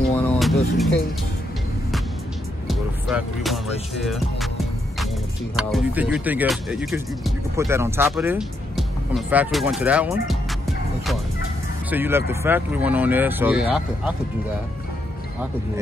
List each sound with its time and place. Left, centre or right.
0.1 s music: centre
2.7 s speech: centre
5.6 s speech: centre
11.9 s speech: centre